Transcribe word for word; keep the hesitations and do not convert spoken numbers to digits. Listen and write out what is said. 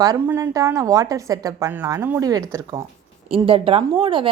பர்மனண்ட்டான water setup பண்ணலான்னு முடிவு எடுத்திருக்கோம். இந்த ட்ரம்மோட.